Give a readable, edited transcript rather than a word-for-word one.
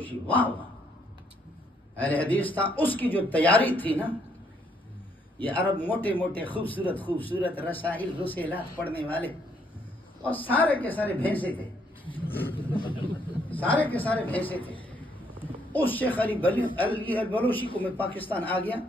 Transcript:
वाह वाह, अहले हदीस था। उसकी जो तैयारी थी ना, ये अरब मोटे मोटे खूबसूरत खूबसूरत रसाइल रुसेलात पढ़ने वाले, और सारे के सारे भैंसे थे, सारे के सारे भैंसे थे। उस शेख अली बलोशी को मैं पाकिस्तान आ गया।